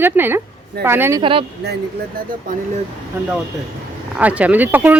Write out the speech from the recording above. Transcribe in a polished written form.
निघत नाही ना? नाही. पाण्याने खराब? नाही, निघलत नाही तर पाणी लय थंडा होतंय. अच्छा, म्हणजे पकडून.